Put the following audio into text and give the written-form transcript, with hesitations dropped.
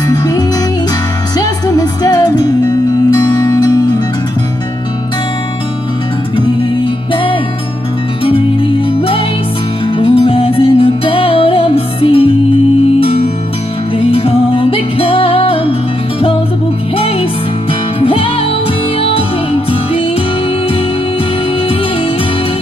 Be just a mystery. Big Bang, an alien race, or rising up out of the sea. They've all become a plausible case for how we all came to be.